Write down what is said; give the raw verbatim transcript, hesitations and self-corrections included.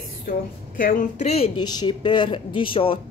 Questo che è un tredici per diciotto.